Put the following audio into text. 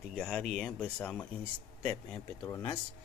3 hari bersama Instep Petronas.